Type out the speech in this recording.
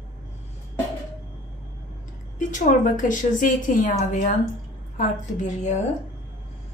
Bir çorba kaşığı zeytinyağı veya farklı bir yağı.